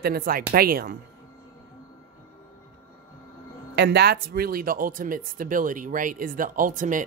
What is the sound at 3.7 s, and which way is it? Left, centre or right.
Speech, right.